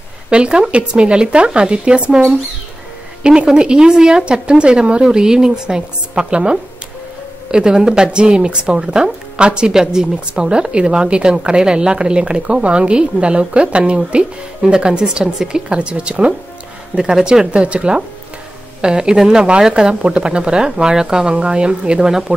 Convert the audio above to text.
Welcome, it's me Lalitha, Aditya's mom. இன்றைக்கி வந்து ஈஸியாக சட்டுன்னு செய்கிற மாதிரி ஒரு ஈவினிங் ஸ்நாக்ஸ் பார்க்கலாமா? இது வந்து பஜ்ஜி மிக்ஸ் பவுடர் தான், ஆச்சி பஜ்ஜி மிக்ஸ் பவுடர். இது வாங்கி கடையில் எல்லா கடையிலையும் கிடைக்கும். வாங்கி இந்த அளவுக்கு தண்ணி ஊற்றி இந்த கன்சிஸ்டன்சிக்கு கரைச்சி வச்சுக்கணும். இது கரைச்சி எடுத்து வச்சுக்கலாம். இது வந்து நான் வாழைக்காய் தான் போட்டு பண்ண போகிறேன். வாழைக்காய், வெங்காயம் எது வேணால் போட்டு.